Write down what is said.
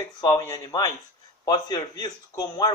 Sexual em animais pode ser visto como um